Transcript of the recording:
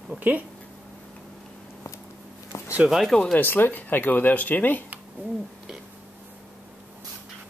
Okay? So if I go like this, look, I go, there's Jamie.